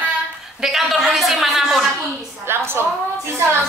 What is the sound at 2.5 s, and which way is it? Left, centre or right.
Speech, right.